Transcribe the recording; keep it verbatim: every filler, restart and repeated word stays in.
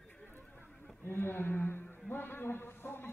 Et le numéro cent dix.